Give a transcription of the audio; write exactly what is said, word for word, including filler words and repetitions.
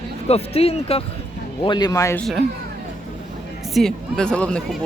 В кофтинках, голі майже. Всі без головних уборів.